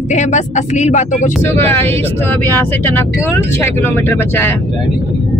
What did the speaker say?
हैं बस अश्लील बातों को। सो गाइस, तो अब यहाँ से टनकपुर 6 किलोमीटर बचा है।